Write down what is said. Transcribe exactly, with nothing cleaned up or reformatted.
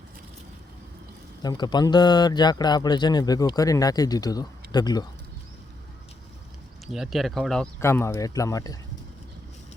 કેમ કે પંદર ઝાકડા આપણે છે ને ભેગો કરીને નાખી દીધો હતો ઢગલો, એ અત્યારે ખવડાવવા કામ આવે એટલા માટે.